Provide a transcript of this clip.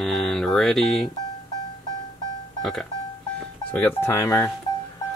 And ready. Okay, so we got the timer.